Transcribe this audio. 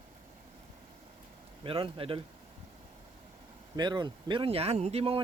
Meron, idol. Meron. Meron yan. Hindi mo.